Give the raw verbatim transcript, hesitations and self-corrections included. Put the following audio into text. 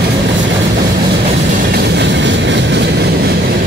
(no speech)